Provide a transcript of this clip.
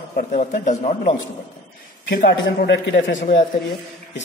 पढ़ते वक्त does not belongs to करते हैं। फिर कार्टेशियन प्रोडक्ट की डेफिनेशन को याद करिए।